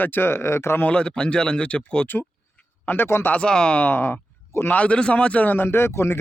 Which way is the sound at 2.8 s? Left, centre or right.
Left.